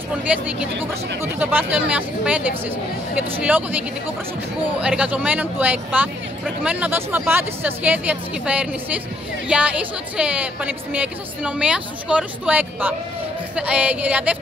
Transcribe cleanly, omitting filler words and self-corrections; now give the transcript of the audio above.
Ομοσπονδίας Διοικητικού Προσωπικού Τριτοβάθμιας Εκπαίδευσης και του Συλλόγου Διοικητικού Προσωπικού Εργαζομένων του ΕΚΠΑ, προκειμένου να δώσουμε απάντηση στα σχέδια της κυβέρνησης για είσοδο της Πανεπιστημιακής Αστυνομίας στους χώρους του ΕΚΠΑ. Για